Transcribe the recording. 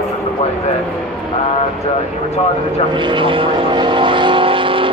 The way then, and he retired in the Japanese Grand Prix.